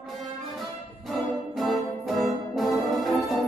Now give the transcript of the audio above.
(no speech)